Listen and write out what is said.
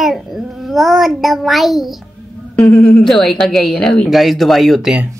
वो दवाई। दवाई का क्या ही है ना अभी। गाइस दवाई होते हैं।